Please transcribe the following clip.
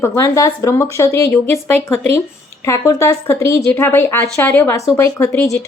Bhagwandas Brahmakshatriya, Yogeshbhai Khatri, Thakordas Khatri, Jethabhai Acharya, Vasubhai Khatri.